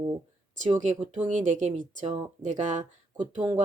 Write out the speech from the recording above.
지옥의 고통이 내게 미쳐 내가 고통과